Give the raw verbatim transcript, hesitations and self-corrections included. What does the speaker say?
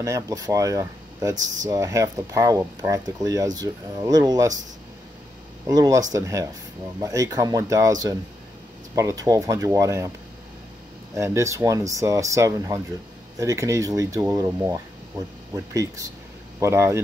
An amplifier that's uh, half the power practically, as a little less, a little less than half. Uh, my ACOM one thousand, it's about a twelve hundred watt amp, and this one is uh, seven hundred. And it can easily do a little more with, with peaks, but uh, you